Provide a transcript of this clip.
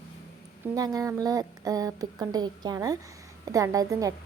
പിന്നെ അങ്ങനെ നമ്മൾ പൊയ്ക്കൊണ്ടിരിക്കുകയാണ്. ഇത് കണ്ടോ, ഇത്.